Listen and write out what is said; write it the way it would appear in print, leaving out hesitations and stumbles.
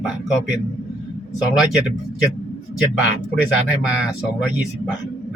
บาทก็เป็น277บาท ผู้โดยสารให้มา 220 บาท